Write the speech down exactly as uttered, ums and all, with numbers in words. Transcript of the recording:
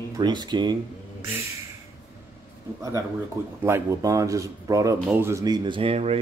Priest, king. Mm-hmm. I got a real quick one. Like what Bond just brought up, Moses needing his hand raised.